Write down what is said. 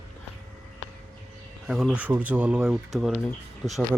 এখনও সূর্য ভালোভাবে উঠতে পারেনি। তো সকাল।